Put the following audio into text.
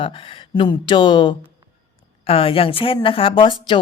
หนุ่มโจ อย่างเช่นนะคะบอสโจ